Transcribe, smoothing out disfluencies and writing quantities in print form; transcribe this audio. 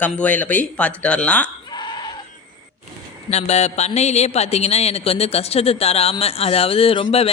கம்பு வயலை போய் பார்த்துட்டு வரலாம். நம்ம பண்ணையிலே பார்த்திங்கன்னா எனக்கு வந்து கஷ்டத்தை தராமல், அதாவது ரொம்ப.